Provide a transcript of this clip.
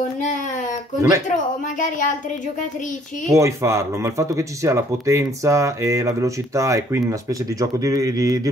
Con dietro magari altre giocatrici. Puoi farlo, ma il fatto che ci sia la potenza e la velocità e quindi una specie di gioco di